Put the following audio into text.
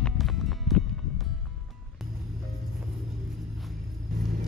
(no speech)